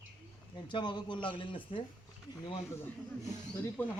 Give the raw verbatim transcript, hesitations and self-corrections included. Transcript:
यांच्या मागं कोण लागलेलं नसते, निवांत जा. तरी पण.